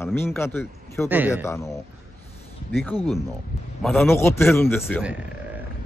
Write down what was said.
民間と共同でやった陸軍のまだ残ってるんですよ。